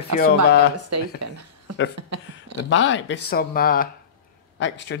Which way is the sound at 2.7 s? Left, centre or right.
Left.